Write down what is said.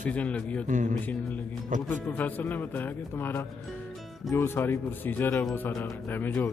Oxygen लगी होती थी, मशीन लगी। वो फिर प्रोफेसर ने बताया कि तुम्हारा जो सारी प्रोसीजर है वो सारा डैमेज हो।